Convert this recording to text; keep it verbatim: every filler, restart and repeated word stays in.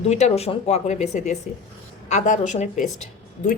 দুইটা রসুন কোয়া করে বেছে দিয়েছি, আদা রসুনের পেস্ট দুই।